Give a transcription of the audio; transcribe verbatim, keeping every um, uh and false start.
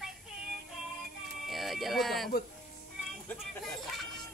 Ya, jalan. Ngebut.